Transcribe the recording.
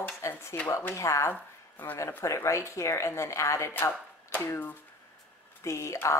And see what we have. And we're going to put it right here and then add it up to the